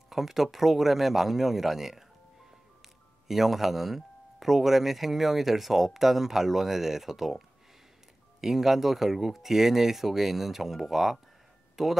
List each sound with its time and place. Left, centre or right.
0.1 s speech: centre